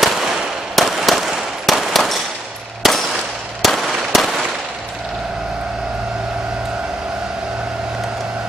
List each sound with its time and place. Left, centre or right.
0.7 s firecracker: centre
2.8 s a sound: centre
3.6 s firecracker: centre